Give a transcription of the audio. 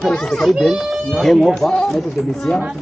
Pirates of the Caribbean, Hangover, Night of the Museum.